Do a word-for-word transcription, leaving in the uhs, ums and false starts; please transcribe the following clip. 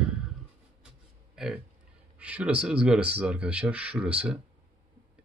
Evet. Şurası ızgarasız arkadaşlar. Şurası.